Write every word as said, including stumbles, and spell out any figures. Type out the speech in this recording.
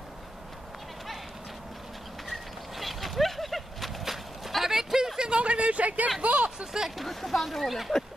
Jag ber tusen gånger om ursäkt, jag var så säker på att på andra hållet.